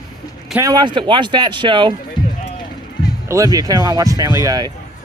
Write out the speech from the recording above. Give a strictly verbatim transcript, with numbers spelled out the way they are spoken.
Can't watch the, watch that show. Olivia, can't watch Family Guy.